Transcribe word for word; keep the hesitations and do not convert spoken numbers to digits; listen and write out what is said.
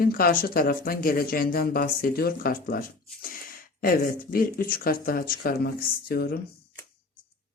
Karşı taraftan geleceğinden bahsediyor kartlar. Evet, bir üç kart daha çıkarmak istiyorum.